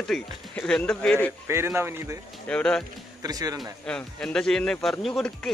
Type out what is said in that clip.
എന്താ പേര്? പേര് നവനീത്. എവിടെ? തൃശ്ശൂർ തന്നെ. എന്താ ചെയ്യുന്നത് പറഞ്ഞു കൊടുക്ക്.